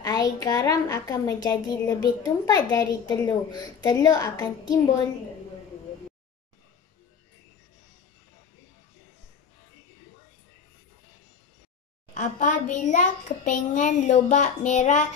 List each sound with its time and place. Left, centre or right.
0.0 s a woman's voice: centre
12.1 s a child's voice: left